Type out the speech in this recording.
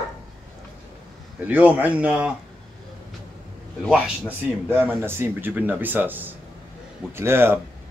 اليوم عندنا الوحش نسيم، دائما نسيم بيجيب لنا بسس وكلاب.